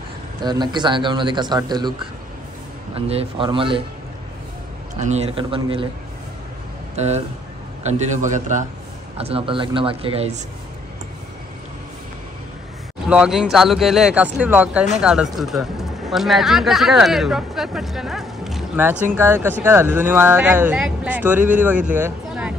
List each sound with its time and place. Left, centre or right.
0.4 s speech: centre
3.1 s speech: centre
4.9 s speech: right
7.0 s speech: right
13.1 s speech: centre
21.9 s a sound: centre